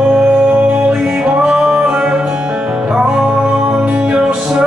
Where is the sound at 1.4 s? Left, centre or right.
Centre.